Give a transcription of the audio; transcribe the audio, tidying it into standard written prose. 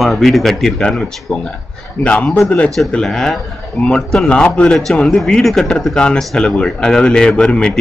வீடு கட்டியிருக்காருன்னு வச்சுக்கோங்க. இந்த 50 லட்சத்துல மொத்தம் 40 லட்சம் வந்து வீடு கட்டுறதுக்கான செலவுகள், அதாவது லேபர்,